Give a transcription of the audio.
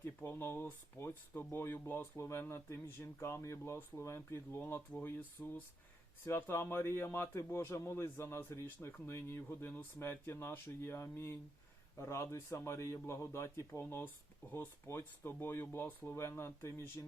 Повна, Господь з тобою, благословенна ти між жінками, і благословен плід лона Твого Ісус. Свята Марія, Мати Божа, молись за нас грішних, нині і в годину смерті нашої. Амінь. Радуйся, Марія, благодаті повна, Господь з тобою, благословенна ти між жінками.